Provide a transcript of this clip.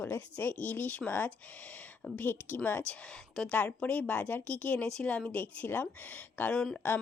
চলে এসছে, ইলিশ মাছ, ভেটকি মাছ। তো তারপরেই বাজার কী কী এনেছিল আমি দেখছিলাম, কারণ।